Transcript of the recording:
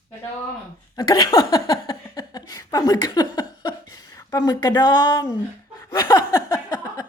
กระดอง กระดอง ปลาหมึกกระดอง ปลาหมึกกระดอง